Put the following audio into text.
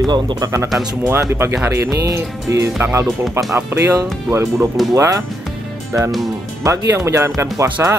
Juga untuk rekan-rekan semua di pagi hari ini di tanggal 24 April 2022. Dan bagi yang menjalankan puasa,